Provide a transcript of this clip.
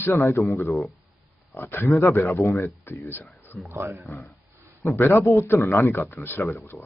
じゃないと思うけど、当たり前だべらぼうめって言うじゃないですか。はい。このべらぼうってのは何かっていうのを調べたことが。